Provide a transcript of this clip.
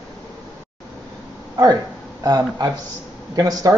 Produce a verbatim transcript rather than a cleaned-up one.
All right, um, I'm gonna start.